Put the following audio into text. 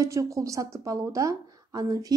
Кулду сатып алууда анын.